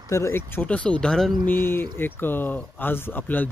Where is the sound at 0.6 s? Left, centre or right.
Centre.